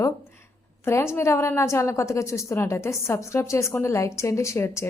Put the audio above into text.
Friends, మీరు ఎవరైనా నా ఛానల్ కొత్తగా చూస్తున్నట్టయితే సబ్స్క్రైబ్ చేసుకోండి, లైక్ చేయండి, షేర్ చేయండి.